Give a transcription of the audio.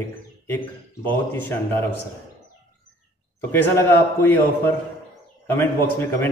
एक बहुत ही शानदार अवसर है। तो कैसा लगा आपको ये offer? Comment box में कमेंट।